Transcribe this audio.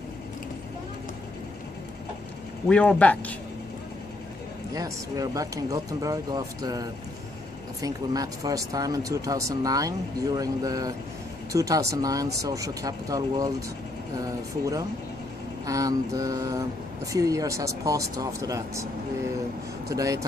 We are back. Yes, we are back in Gothenburg after, I think we met first time in 2009 during the 2009 Social Capital World Forum. And a few years has passed after that. Today